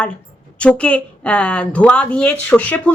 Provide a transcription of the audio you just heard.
আর চোখে ধোয়া দিয়ে সর্ষে ফুল।